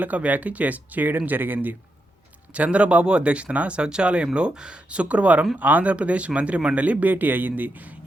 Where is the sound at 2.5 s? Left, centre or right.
Right.